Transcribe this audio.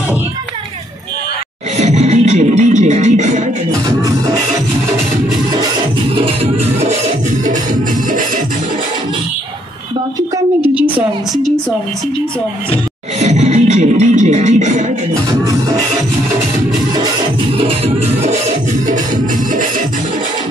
DJ DJ DJ. Bathukamma DJ song, DJ song, DJ song. DJ DJ DJ.